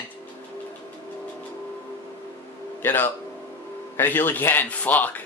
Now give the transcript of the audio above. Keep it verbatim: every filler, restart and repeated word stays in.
Get up. Gotta heal again. Fuck.